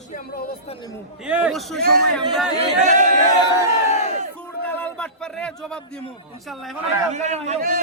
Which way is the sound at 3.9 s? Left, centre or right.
Left.